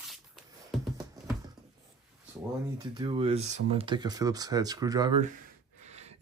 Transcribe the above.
So what I need to do is I'm going to take a Phillips head screwdriver.